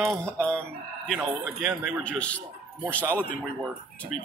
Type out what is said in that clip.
You know, again, they were just more solid than we were, to be